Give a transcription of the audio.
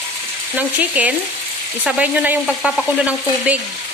Ng chicken, isabay nyo na yung pagpapakulo ng tubig.